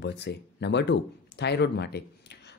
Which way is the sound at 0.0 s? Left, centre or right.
Left.